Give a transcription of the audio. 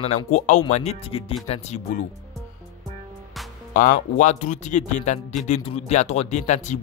Na n ko aw ma, ni ticket den 10 t'i bolo, ah, 5000 ticket den 10, den 5, den, a tɔgɔ den 10 t'i.